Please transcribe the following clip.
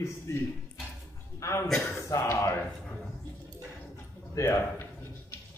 Ist die Anzahl der